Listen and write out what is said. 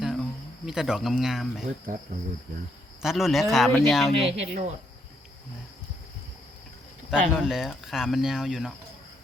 โอ้ มีแต่ดอกงามๆ แหม โอ้ย ตัดเอาโลดนะ ตัดโลดแหละ ขามันยาวอยู่ เฮ็ดโลด ตัดโลดแล้ว ขามันยาวอยู่เนาะ